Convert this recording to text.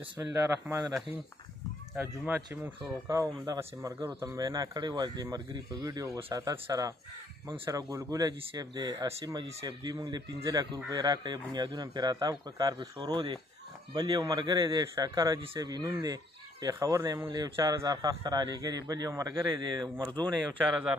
بسم الله الرحمن الرحیم. دا جمعه چې موږ شروع کاوه، همدغسې ملګرو ته مې وینا کړې وه. د ملګري په ویډیو وساطت سره موږ سره ګلګل حاجي صاحب دی، عاصم حاجي صاحب، دوی موږ له 5 لکه روپۍ راکړې، بنیادونه پرې راتاو کړه، کار پرې شروع دی. بل یو ملګری دی، شاکر حاجي صاحب یې نوم دی، پېښور نه یې موږ له یو 4000 خښته رالېږلې. بل یو ملګری دی، عمرزو نه یو 4000.